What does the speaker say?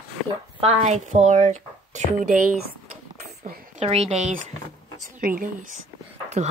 Yeah, 5, 4, 2 days, 3 days. It's 3 days.